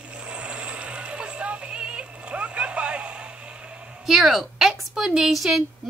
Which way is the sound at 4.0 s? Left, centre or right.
Centre.